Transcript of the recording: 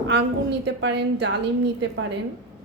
আঙ্গুর নিতে পারেন, ডালিম নিতে পারেন।